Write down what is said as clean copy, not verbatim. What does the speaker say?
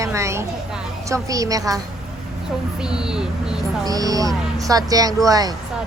ไหม ราชการ ชมฟรีไหมคะ ชมฟรีมีซอ ชมฟรี ด้วย สอดแจ้งด้วย ซอ